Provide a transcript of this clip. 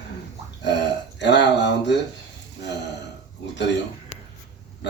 ஏன்னா நான் வந்து உங்களுக்கு தெரியும்.